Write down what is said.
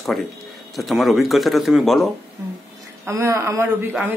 করে। তো তোমার অভিজ্ঞতাটা তুমি বলো। আমি।